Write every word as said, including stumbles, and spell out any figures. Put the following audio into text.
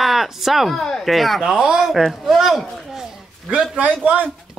Xong. Ok. Đó. Đúng không? Good, right, Quang?